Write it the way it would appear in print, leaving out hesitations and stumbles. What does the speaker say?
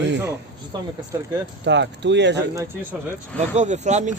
No i co? Rzucamy kasterkę. Tak, tu jest Najcieńsza rzecz. Wagowy flaming.